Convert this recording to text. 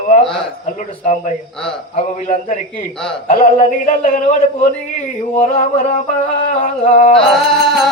అల్లుడు సాంబయ్య. అగో వీళ్ళందరికీ అల్ల నీడల్ల కనబడిపోని ఓ రామ రామ.